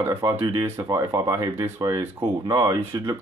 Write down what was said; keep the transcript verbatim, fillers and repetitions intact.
If I do this, if I if I behave this way, it's cool. No, you should look.